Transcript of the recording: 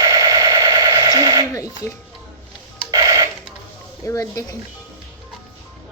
কিভাবে হয়েছে। এবার দেখেন।